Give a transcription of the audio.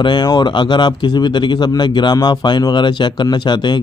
रहे हैं। और अगर आप किसी भी तरीके से अपना गिरामा फाइन वगैरह चेक करना चाहते हैं।